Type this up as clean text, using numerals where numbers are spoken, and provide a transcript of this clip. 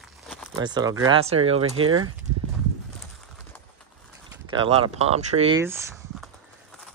Nice little grass area over here. Got a lot of palm trees.